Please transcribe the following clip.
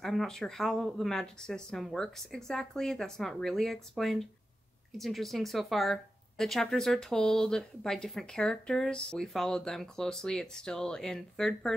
I'm not sure how the magic system works exactly. That's not really explained. It's interesting so far. The chapters are told by different characters. We followed them closely. It's still in third